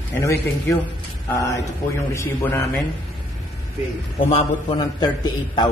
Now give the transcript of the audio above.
Anyway, thank you. Ito po yung resibo namin. Umabot po ng 38,000.